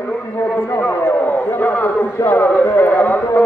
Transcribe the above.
L'ultimo binomio chiamato ufficiale per Antonio.